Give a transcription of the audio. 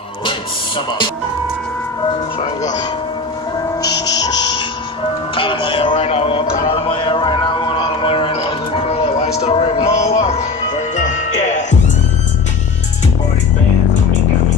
Count the money up right now, we gonna count all the money up right now, we want all the money right now. Why you still rigging? Moonwalk. Yeah. 40 bands on me, got me.